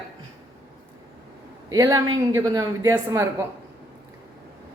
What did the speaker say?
எல்லாமே இங்கே கொஞ்சம் வித்தியாசமாக இருக்கும்.